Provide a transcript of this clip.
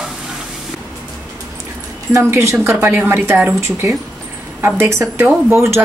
नमकीन शंकरपाली हमारी तैयार हो चुकी है। आप देख सकते हो बहुत ज़्यादा।